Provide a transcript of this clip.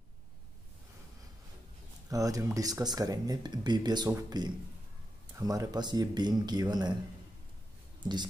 आज हम डिस्कस करेंगे BBS of beam. हमारे पास ये बीम गिवन है जिसकी।